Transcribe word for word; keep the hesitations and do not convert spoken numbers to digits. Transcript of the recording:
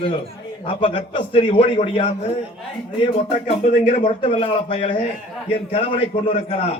அப்ப கர்ப்பஸ்திரி ஓடி கொடியாந்து அதே மொட்டக்கு ஐம்பதுங்கிற முரட்டு வெள்ளாள பயலே என் கணவனை கொண்டு இருக்கிறார்.